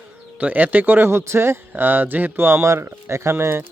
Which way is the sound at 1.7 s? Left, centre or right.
Right.